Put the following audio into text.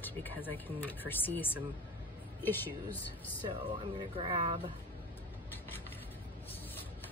Because I can foresee some issues. So I'm gonna grab